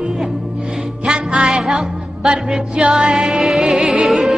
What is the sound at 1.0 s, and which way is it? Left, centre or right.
Music, right.